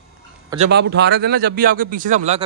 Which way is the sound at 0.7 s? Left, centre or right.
Right.